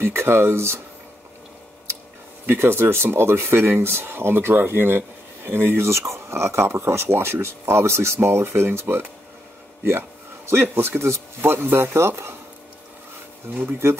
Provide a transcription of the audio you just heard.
Because there's some other fittings on the drive unit, and it uses copper cross washers. Obviously smaller fittings, but yeah. So yeah, let's get this button back up, and we'll be good.